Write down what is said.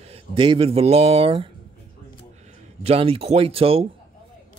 David Villar, Johnny Cueto.